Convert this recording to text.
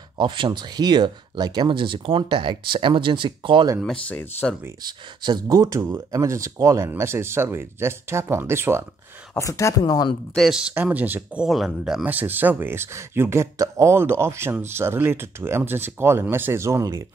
Options here like emergency contacts, emergency call and message service. So go to emergency call and message service, just tap on this one. After tapping on this emergency call and message service, you'll get all the options related to emergency call and message only.